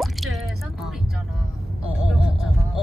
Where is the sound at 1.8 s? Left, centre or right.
Centre.